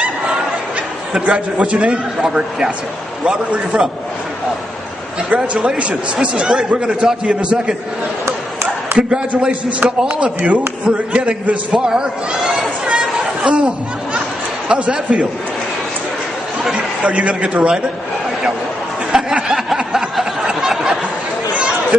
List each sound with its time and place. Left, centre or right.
1.1 s a man's voice: right
5.3 s a man's voice: right
8.9 s a man's voice: centre
11.1 s a sound: right
14.7 s a man's voice: right
16.7 s a man's voice: right
19.1 s a sound: centre